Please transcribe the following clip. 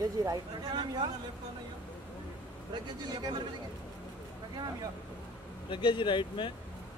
जी right. प्रज्ञा जी, ये कैमरे में देखिए। प्रज्ञा जी राइट में।